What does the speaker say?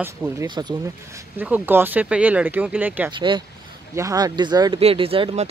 फूल रही है फजूल में। देखो गॉसिप है, ये लड़कियों के लिए कैफ़े है, यहाँ डिज़र्ट भी है, डिज़र्ट।